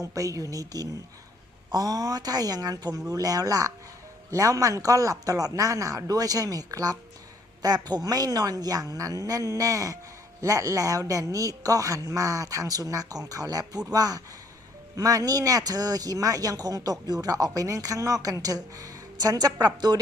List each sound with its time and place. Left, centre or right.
0.0 s speech: right